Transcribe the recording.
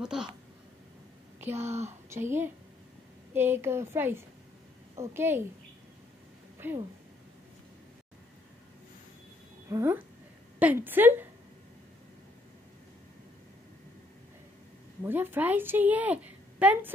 बता क्या चाहिए? एक फ्राइज। ओके। हाँ, पेंसिल। मुझे फ्राइज चाहिए, पेंसिल।